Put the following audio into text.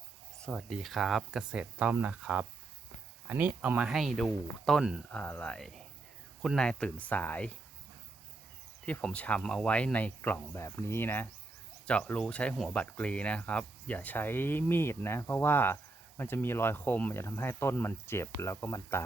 สวัสดีครับเกษตรต้อมนะครับ อันนี้เอามาให้ดูต้นอะไร คุณนายตื่นสาย ที่ผมชำเอาไว้ในกล่องแบบนี้นะ เจาะรูใช้หัวบัดกรีนะครับ อย่าใช้มีดนะ เพราะว่ามันจะมีรอยคมมันจะทำให้ต้นมันเจ็บแล้วก็มันตาย